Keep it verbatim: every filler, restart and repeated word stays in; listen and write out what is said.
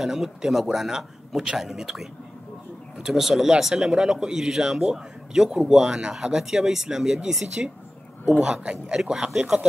Mutemagurana, mucana imitwe. Mtume sallallahu alaihi wasallam, urabona ko iri jambo ryo kurwana hagati y'abayisilamu yabyise iki? Ubuhakanyi. Ariko haqiqatan.